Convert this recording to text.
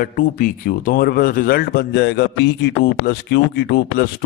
2PQ। तो हमारे पास रिजल्ट बन जाएगा P की 2 प्लस Q की 2 प्लस।